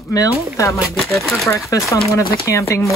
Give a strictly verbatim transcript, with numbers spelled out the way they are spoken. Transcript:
That might be good for breakfast on one of the camping